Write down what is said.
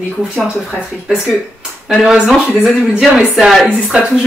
Les conflits entre fratries. Parce que malheureusement, je suis désolée de vous le dire, mais ça existera toujours.